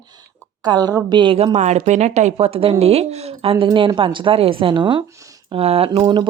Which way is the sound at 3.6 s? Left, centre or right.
Right.